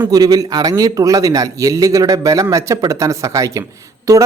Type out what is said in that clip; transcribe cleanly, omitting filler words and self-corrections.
കുരുവിൽ അടങ്ങിയിട്ടുള്ളതിനാൽ എല്ലുകളുടെ ബലം മെച്ചപ്പെടുത്താൻ സഹായിക്കും.